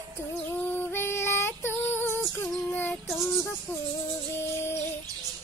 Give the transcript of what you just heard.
തൂവെള്ള തൂക്കുന്ന തുമ്പപ്പൂവേ.